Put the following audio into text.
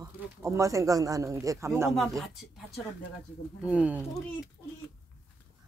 엄마 생각나는 게 요거만 감나무지. 밭처럼 내가 지금 해놓은 뿌리 뿌리.